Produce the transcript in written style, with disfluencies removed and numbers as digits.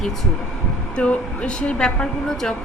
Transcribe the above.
কিছু। তো সেই ব্যাপারগুলো।